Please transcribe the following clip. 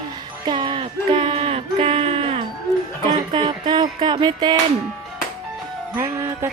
กาบกาบกาบกาบกาบกาบกาบไม่เต้น ก็